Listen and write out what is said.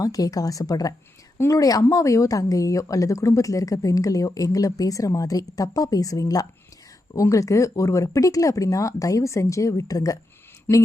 கேட்க ஆசைப்படுறேன். உங்களுடைய அம்மாவையோ தங்கையையோ அல்லது குடும்பத்தில் இருக்க பெண்களையோ எங்களை பேசுகிற மாதிரி தப்பாக பேசுவீங்களா? உங்களுக்கு ஒருவரை பிடிக்கல அப்படின்னா தயவு செஞ்சு விட்டுருங்க. நீங்கள்.